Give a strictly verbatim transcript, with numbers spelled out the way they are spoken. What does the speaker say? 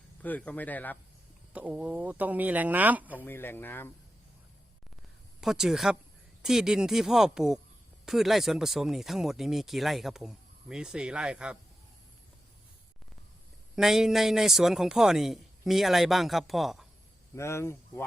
พืชก็ไม่ได้รับ โอ้ต้องมีแหล่งน้ำ ต้องมีแหล่งน้ พ่อจือครับ ที่ดินที่พ่อปลูกพืชไร่สวนผสมนี่ทั้งหมดนี่มีกี่ไร่ครับผม ำมีสี่ไร่ครับ ในในในสวนของพ่อนี่มีอะไรบ้างครับพ่อ หนึ่งหว